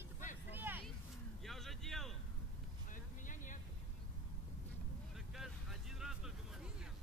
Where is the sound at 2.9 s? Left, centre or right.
Left.